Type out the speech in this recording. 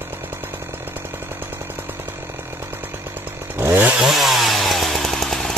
(no speech)